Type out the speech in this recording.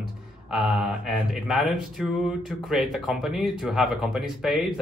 And it managed to create the company, to have a company's page.